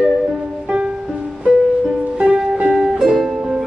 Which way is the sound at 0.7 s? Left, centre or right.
Right.